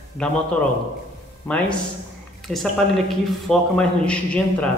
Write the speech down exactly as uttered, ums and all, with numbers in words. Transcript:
Da Motorola. Mas esse aparelho aqui foca mais no nicho de entrada.